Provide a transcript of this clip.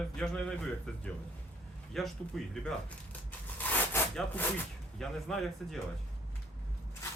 Я ж не найду, як це зробити. Я ж тупий, ребят. Я тупий. Я не знаю, як це делать.